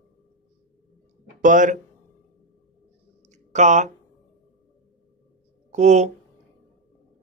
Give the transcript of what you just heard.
पर, का, को।